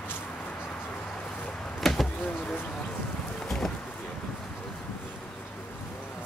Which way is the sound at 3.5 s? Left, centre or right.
Centre.